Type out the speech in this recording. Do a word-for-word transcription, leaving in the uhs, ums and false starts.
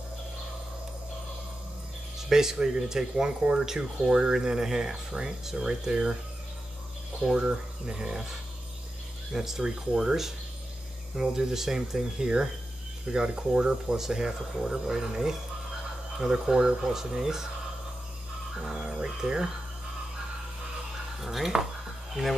So basically you're gonna take one quarter, two quarter, and then a half, right? So right there, quarter and a half. And that's three quarters. And we'll do the same thing here. So we got a quarter plus a half a quarter, right, an eighth. Another quarter plus an eighth, uh, right there. All right. And then